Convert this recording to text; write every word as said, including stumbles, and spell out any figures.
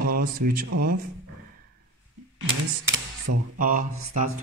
Or switch off. Yes, so R starts.